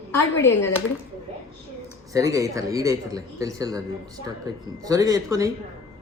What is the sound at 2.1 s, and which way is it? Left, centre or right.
A man's voice, centre.